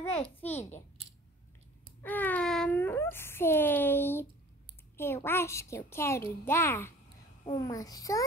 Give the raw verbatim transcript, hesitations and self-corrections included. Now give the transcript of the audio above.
Fazer, filha? Ah, não sei. Eu acho que eu quero dar uma.